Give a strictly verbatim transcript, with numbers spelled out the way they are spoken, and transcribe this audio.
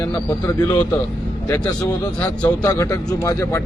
यांना पत्र दिलं होतं. त्याच्यासोबतच हा चौथा घटक जो माझ्या पाठी.